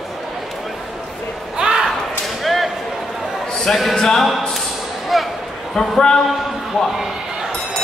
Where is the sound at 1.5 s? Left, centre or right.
Centre.